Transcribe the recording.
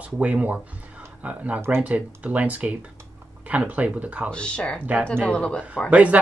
Way more. Now, granted, the landscape kind of played with the colors. Sure, that did a little bit for us. But it's